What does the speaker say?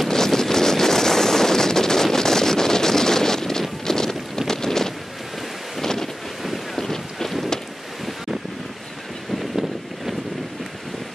(no speech)